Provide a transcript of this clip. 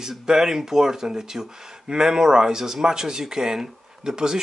It's very important that you memorize as much as you can the position.